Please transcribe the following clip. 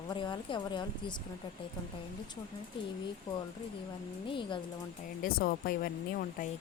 ఎవరి వాళ్ళకి ఎవరి వాళ్ళు తీసుకునేటట్టు అయితే ఉంటాయండి. చూడండి, టీవీ, కూలర్ ఇవన్నీ ఈ గదిలో ఉంటాయండి. సోఫా ఇవన్నీ ఉంటాయి.